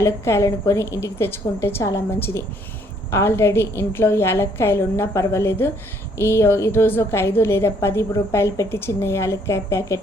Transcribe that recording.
యాలక్కాయలను కొని ఇంటికి తెచ్చుకుంటే చాలా మంచిది. ఆల్రెడీ ఇంట్లో యాలక్కాయలు ఉన్నా పర్వాలేదు. ఈరోజు ఒక 5 లేదా 10 రూపాయలు పెట్టి చిన్న యాలక్కాయ ప్యాకెట్.